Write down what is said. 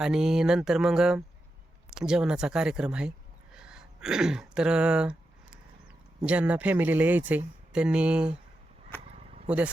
आणि नंतर मग जेवणाचा कार्यक्रम आहे. तर ज्यांना फॅमिलीला यायचं आहे त्यांनी उद्या.